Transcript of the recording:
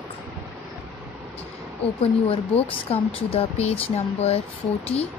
Open your books, come to the page number 40.